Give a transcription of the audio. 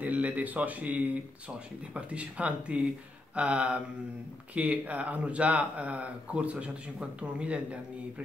Dei soci, dei partecipanti che hanno già corso la 151 miglia negli anni.